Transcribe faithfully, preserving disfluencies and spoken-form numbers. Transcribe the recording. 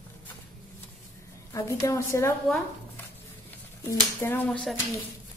Aquí tenemos el agua y tenemos aquí.